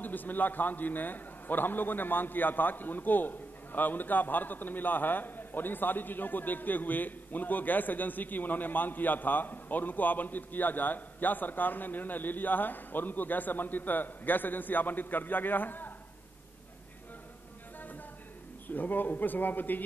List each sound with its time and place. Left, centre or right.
0.0 s a man's voice: left
18.7 s a man's voice: left